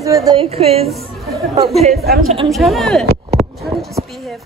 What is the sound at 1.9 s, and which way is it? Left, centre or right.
Speech, right.